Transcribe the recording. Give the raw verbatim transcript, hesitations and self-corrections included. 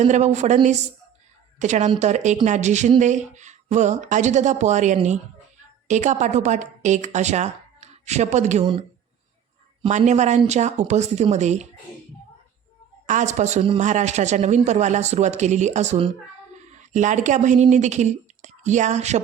देवेंद्रभाऊ फडणवीस, त्याच्यानंतर एकनाथजी शिंदे व अजितदादा पवार यांनी एका पाठोपाठ एक अशा शपथ घेऊन मान्यवरांच्या उपस्थितीमध्ये आजपासून महाराष्ट्राच्या नवीन पर्वाला सुरुवात केलेली असून लाडक्या बहिणींनी देखील या शप.